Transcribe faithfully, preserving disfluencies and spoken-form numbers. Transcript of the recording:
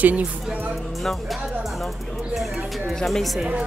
Vous? Non, non, j'ai jamais essayé.